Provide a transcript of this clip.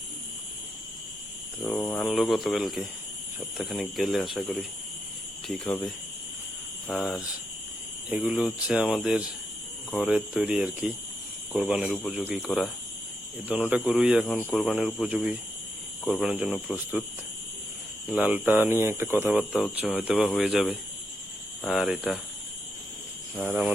তো আনলো গতকালকে, সপ্তাহখানেক গেলে আশা করি ঠিক হবে। আর এগুলো হচ্ছে আমাদের ঘরের তৈরি আর কি, কোরবানির উপযোগী করা। এই দোনোটা গরুই এখন কোরবানির উপযোগী, কোরবানির জন্য প্রস্তুত। লালটা নিয়ে একটা কথাবার্তা হচ্ছে, হয়তোবা হয়ে যাবে। আর এটা আর আমার।